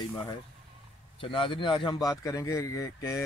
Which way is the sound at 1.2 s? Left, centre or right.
Centre.